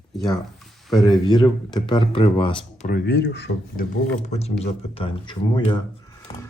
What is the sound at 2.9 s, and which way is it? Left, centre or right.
Speech, left.